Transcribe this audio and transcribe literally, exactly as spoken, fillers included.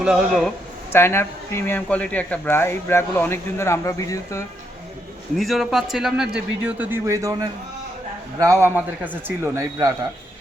হলো China premium quality একটা bra. এই ব্রাগুলো অনেক দিন ধরে আমরা ভিডিওতে নিজেরও পাচ্ছিলাম না যে ভিডিওতে দিব, এই ধরনের ব্রাও আমাদের কাছে ছিল না এই ব্রাটা।